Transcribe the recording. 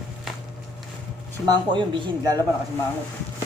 Si Mangko yun, busy, naglalaban kasi mangot.